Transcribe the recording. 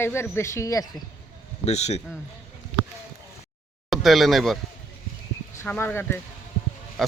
এবার বেশি আছে। বেশি। করতে এলেন এবার? সামারঘাটে।